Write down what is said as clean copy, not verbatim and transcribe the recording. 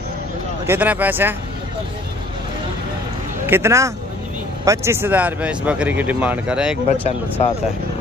कितने पैसे हैं? कितना? 25,000 रुपये इस बकरी की डिमांड कर रहे हैं। एक बच्चा साथ है।